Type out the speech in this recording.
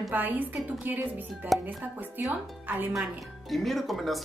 El país que tú quieres visitar en esta cuestión, Alemania. Y mi recomendación.